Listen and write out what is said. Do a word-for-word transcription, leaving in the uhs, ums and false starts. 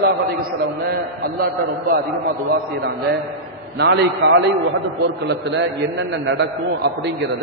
அலைஹி வஸல்லம் அல்லாஹ்ட்ட ரொம்ப அதிகமா துவா செய்றாங்க. நாளை காலை உஹது போர்க்களத்துல என்னென்ன நடக்கும் அப்படிங்கிறத.